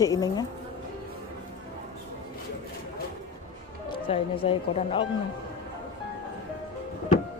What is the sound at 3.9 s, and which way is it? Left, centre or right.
Speech, centre.